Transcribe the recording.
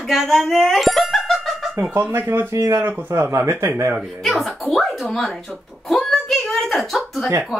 がだね。でもこんな気持ちになることはまあめったにないわけだよね。でもさ、怖いと思わない？ちょっと。こんだけ言われたらちょっとだけ怖い。